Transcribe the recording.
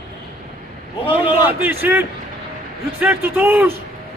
Komando antı için yüksek tutuş.